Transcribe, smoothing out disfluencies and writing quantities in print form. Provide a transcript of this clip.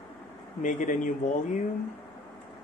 Make it a new volume.